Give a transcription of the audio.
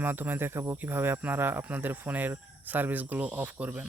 মাধ্যমে দেখাবো কিভাবে আপনারা আপনাদের ফোনের সার্ভিসগুলো অফ করবেন।